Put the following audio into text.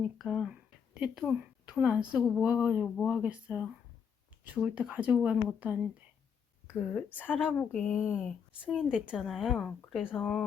근데 또 돈 안 쓰고 모아가지고 뭐 하겠어요. 죽을 때 가지고 가는 것도 아닌데. 그 사라복이 승인됐잖아요. 그래서.